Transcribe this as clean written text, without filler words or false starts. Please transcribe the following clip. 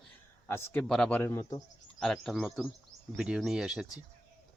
আজকে বরাবরের মতো আর একটা নতুন ভিডিও নিয়ে এসেছি।